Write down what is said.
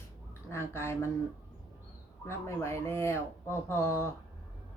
ร่างกายมันรับไม่ไหวแล้ว ก็พอ